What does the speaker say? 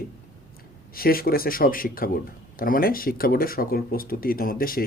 শেষ করেছে সব শিক্ষা বোর্ড। তার মানে শিক্ষা বোর্ডের সকল প্রস্তুতি ইতিমধ্যে শেষ।